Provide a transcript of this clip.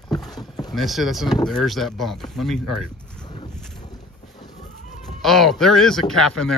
And they say that's enough. There's that bump. Let me, all right. Oh, there is a calf in there.